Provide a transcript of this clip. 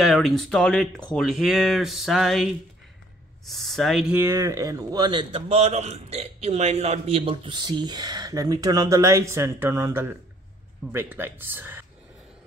I already installed it. Hole here, side, side here, and one at the bottom that you might not be able to see. Let me turn on the lights and turn on the brake lights.